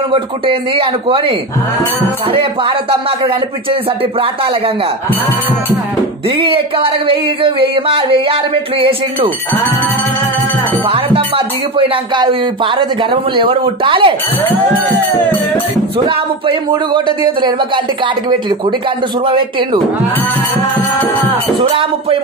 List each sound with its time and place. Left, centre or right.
0.1 s speech: right
6.4 s speech: right
10.9 s speech: right
16.4 s speech: centre
19.2 s speech: right